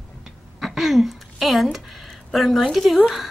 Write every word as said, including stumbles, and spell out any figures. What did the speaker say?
And what I'm going to do